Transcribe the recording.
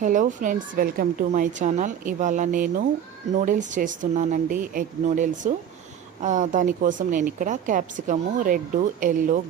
Hello friends, welcome to my channel. ఇవాళ నేను noodles చేస్తున్నానండి, ఎగ్ నూడిల్స్. దానికోసం నేను ఇక్కడ capsicum, red, yellow,